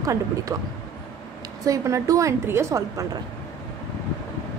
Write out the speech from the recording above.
கண்டுபிடிக்கலாம். ஸோ இப்போ நான் 2 and 3 solve பண்ணுறேன்.